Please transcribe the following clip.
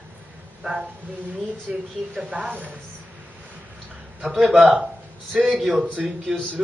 But we need to keep the balance. 例えば、正義を追求する。